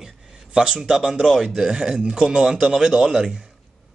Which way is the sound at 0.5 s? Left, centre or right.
Centre.